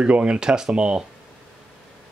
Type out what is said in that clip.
We go, I'm going to test them all.